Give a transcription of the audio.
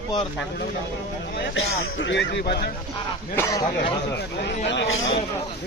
પર. પાછળ.